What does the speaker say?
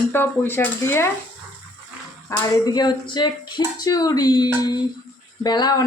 পুঁই শাক দিয়ে, আর এদিকে হচ্ছে খিচুড়ি। বেলা।